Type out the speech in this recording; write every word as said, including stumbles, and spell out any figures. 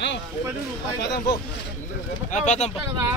పోదాం పో.